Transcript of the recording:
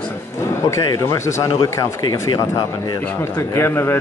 Okay, du möchtest einen Rückkampf gegen Firat haben hier. Ich möchte gerne, weil